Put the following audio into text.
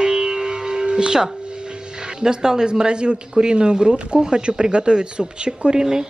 Еще. Достала из морозилки куриную грудку. Хочу приготовить супчик куриный.